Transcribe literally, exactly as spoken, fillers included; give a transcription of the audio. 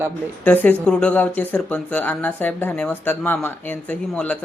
लाभले. तसेच कुर्डुगावचे सरपंच अण्णासाहेब ढाणे वस्ताद मामा यांचंही मोलाचं.